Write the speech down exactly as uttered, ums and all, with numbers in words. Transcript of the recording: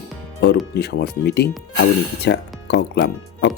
O Rupini Somaj meeting aboni kisa koklam. O.